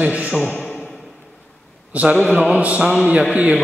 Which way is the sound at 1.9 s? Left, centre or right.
Right.